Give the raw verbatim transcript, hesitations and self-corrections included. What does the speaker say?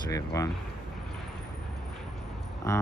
We have one.